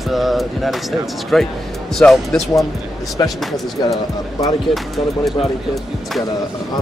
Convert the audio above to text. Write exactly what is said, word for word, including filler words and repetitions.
Uh, the United States. It's great. So this one, especially because it's got a, a body kit, Thunder Bunny body kit. It's got a, a